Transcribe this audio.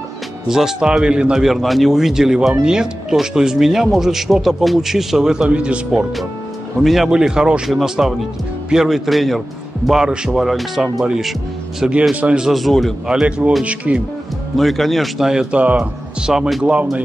Заставили, наверное, они увидели во мне то, что из меня может что-то получиться в этом виде спорта. У меня были хорошие наставники. Первый тренер Барышев Александр Борисович, Сергей Александрович Зазулин, Олег Львович Ким. Ну и, конечно, это самый главный.